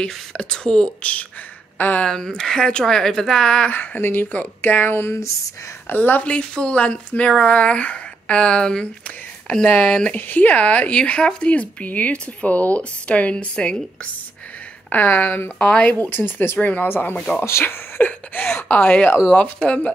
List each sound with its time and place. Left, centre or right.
0.0 s speech: centre
1.8 s speech: left
2.0 s speech: centre
3.7 s speech: left
4.0 s speech: left
6.5 s speech: left
10.1 s speech: left
11.0 s speech: centre
14.9 s speech: left
17.4 s speech: left
18.0 s speech: left
18.7 s speech: left